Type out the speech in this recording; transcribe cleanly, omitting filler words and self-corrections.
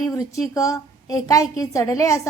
वृश्चिक एकाएकी चढले.